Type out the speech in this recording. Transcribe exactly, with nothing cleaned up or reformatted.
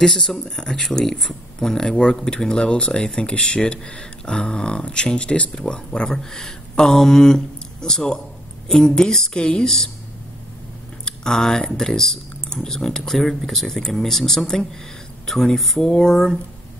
This is something actually, when I work between levels, I think I should uh, change this, but well, whatever. Um, so in this case, I that is, I'm just going to clear it because I think I'm missing something. twenty-four.